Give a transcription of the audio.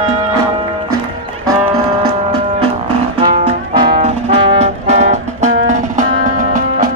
(no speech)